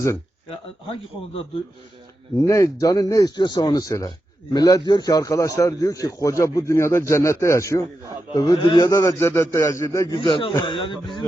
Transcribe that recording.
Ya hangi konuda Ne canın ne istiyorsa onu söyle. Millet diyor ki, arkadaşlar diyor ki hoca bu dünyada cennette yaşıyor. Öbür dünyada da cennette yaşıyor. Ne güzel. İnşallah yani bizim.